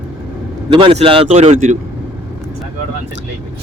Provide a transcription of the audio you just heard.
ഇത് മനസ്സിലാകാത്ത ഓരോരുത്തരും. അതൊക്കെ അവിടെ മനസ്സിലായി.